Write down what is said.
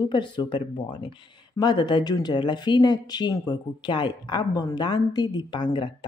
Super super buoni. Vado ad aggiungere alla fine 5 cucchiai abbondanti di pan grattato.